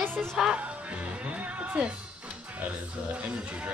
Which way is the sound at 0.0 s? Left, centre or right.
Right.